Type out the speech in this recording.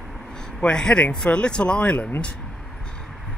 We're heading for a little island.